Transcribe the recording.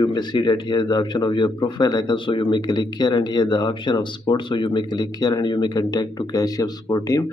You may see that here is the option of your profile icon, so you may click here, and here the option of support, so you may click here and you may contact to Cashyap support team.